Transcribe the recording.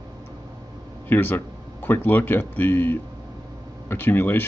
Here's a quick look at the accumulation.